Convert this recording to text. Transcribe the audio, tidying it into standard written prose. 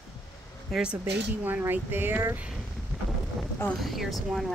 There's a baby one right there. Oh, here's one.